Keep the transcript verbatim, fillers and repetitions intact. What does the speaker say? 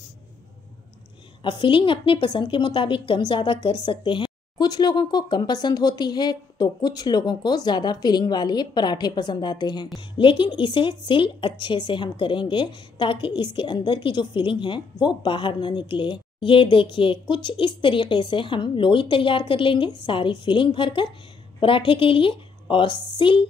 अब फिलिंग अपने पसंद के मुताबिक कम ज़्यादा कर सकते हैं। कुछ लोगों को कम पसंद होती है तो कुछ लोगों को ज़्यादा फिलिंग वाले पराठे पसंद आते हैं, लेकिन इसे सिल अच्छे से हम करेंगे ताकि इसके अंदर की जो फिलिंग है वो बाहर ना निकले। ये देखिए, कुछ इस तरीके से हम लोई तैयार कर लेंगे सारी फिलिंग भरकर पराठे के लिए और सिल।